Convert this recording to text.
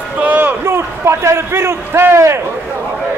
লুটপাটের বিরুদ্ধে।